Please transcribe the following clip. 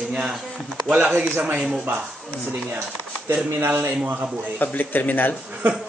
Niya, wala kay gisa mahimo ba? Siling niya, terminal na imo nga kabuhi. Public terminal.